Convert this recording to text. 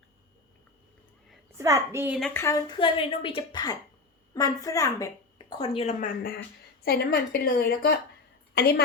สวัสดีนะคะเพื่อนๆวันนี้น้องบีจะผัดมันฝรั่งแบบคนเยอรมันนะคะ ใส่น้ำมันไปเลยแล้วก็อันนี้